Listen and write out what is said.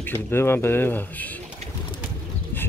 Była.